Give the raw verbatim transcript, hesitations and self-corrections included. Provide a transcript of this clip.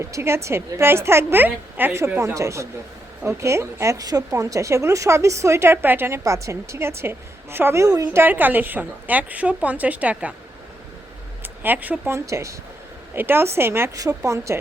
ঠিক আছে? প্রাইস থাকবে একশো পঞ্চাশ। ওকে, একশো পঞ্চাশ। এগুলো সবই সোয়েটার প্যাটার্নে পাচ্ছেন, ঠিক আছে? সবই উইন্টার কালেকশন, একশো পঞ্চাশ টাকা, একশো পঞ্চাশ। এটাও সেম একশো পঞ্চাশ।